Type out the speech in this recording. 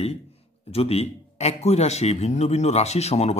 যদি একই রাশি ভিন্ন ভিন্ন রাশির সমানুপাতিক।